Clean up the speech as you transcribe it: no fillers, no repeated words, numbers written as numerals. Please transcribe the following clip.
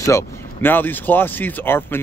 So now these cloth seats are phenomenal.